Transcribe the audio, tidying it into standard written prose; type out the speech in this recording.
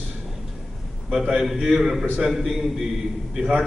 But I'm here representing the heart.